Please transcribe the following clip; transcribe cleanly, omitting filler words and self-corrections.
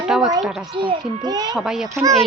ওটাও একটা রাস্তা, কিন্তু সবাই এখন এই।